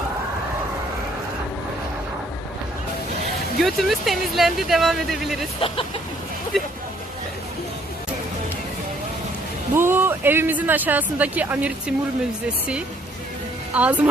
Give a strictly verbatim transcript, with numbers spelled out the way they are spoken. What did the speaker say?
Götümüz temizlendi, devam edebiliriz. Bu evimizin aşağısındaki Amir Timur Müzesi. Ağzıma.